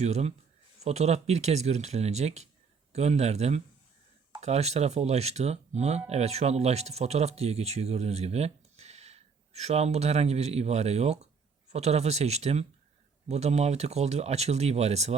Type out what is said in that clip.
Diyorum. Fotoğraf bir kez görüntülenecek. Gönderdim. Karşı tarafa ulaştı mı? Evet, şu an ulaştı. Fotoğraf diye geçiyor gördüğünüz gibi. Şu an burada herhangi bir ibare yok. Fotoğrafı seçtim. Burada mavi tık oldu ve açıldı ibaresi var.